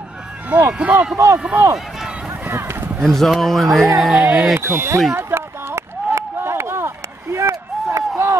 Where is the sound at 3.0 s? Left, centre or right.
Centre.